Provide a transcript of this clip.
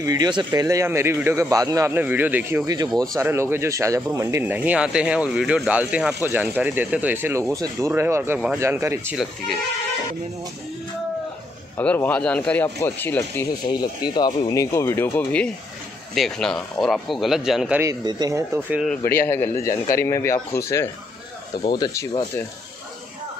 Video से पहले या मेरी वीडियो के बाद में आपने वीडियो देखी होगी, जो बहुत सारे लोग हैं जो शाजापुर मंडी नहीं आते हैं और वीडियो डालते हैं, आपको जानकारी देते हैं, तो ऐसे लोगों से दूर रहे। और अगर वहाँ जानकारी अच्छी लगती है, अगर वहाँ जानकारी आपको अच्छी लगती है, सही लगती है, तो आप उन्हीं को वीडियो को भी देखना। और आपको गलत जानकारी देते हैं तो फिर बढ़िया है, गलत जानकारी में भी आप खुश हैं तो बहुत अच्छी बात है।